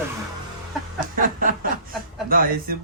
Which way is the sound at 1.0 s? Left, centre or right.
Right.